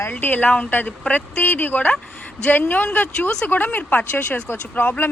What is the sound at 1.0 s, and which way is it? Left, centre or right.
Speech, centre.